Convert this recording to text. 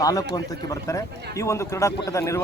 ತಾಲೂಕು ಹಂತಕ್ಕೆ ಬರ್ತಾರೆ. ಈ ಒಂದು ಕ್ರೀಡಾಕೂಟದ ನಿರ್ವಹಣೆ.